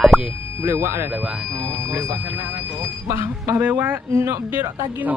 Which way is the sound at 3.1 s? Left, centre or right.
Right.